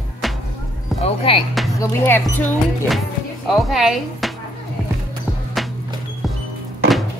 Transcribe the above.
Okay, so we have two. Yes. Okay.